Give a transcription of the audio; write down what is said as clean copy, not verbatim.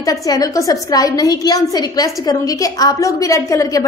तक चैनल को सब्सक्राइब नहीं किया उनसे रिक्वेस्ट करूंगी कि आप लोग भी रेड कलर के।